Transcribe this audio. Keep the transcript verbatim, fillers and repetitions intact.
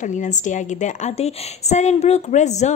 ಅಲ್ಲಿ ನಾನು ಸ್ಟೇ ಆಗಿದ್ದೆ, ಅದೇ ಸೈಲೆಂಟ್ ಬ್ರೂಕ್ ರೆಸಾರ್ಟ್.